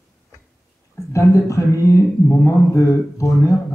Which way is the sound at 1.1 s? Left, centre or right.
Left.